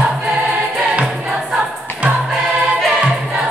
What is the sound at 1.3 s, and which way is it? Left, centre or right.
Choir, centre.